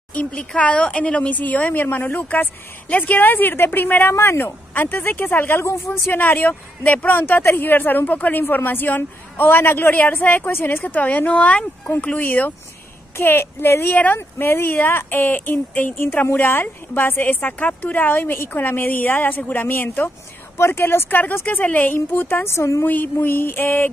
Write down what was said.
Implicado en el homicidio de mi hermano Lucas. Les quiero decir de primera mano, antes de que salga algún funcionario de pronto a tergiversar un poco la información o van a gloriarse de cuestiones que todavía no han concluido, que le dieron medida intramural, está capturado y con la medida de aseguramiento, porque los cargos que se le imputan son muy, muy